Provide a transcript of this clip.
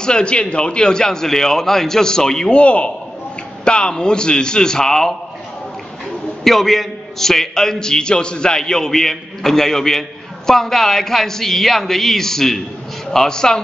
色箭头，电流这样子流，那你就手一握，大拇指是朝右边，所以 N 极就是在右边，N 在右边。放大来看是一样的意思，啊，上。